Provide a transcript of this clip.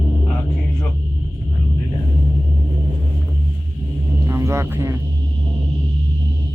આ ખીણ જો, આનું લીલા. આમ જો આ ખીણ.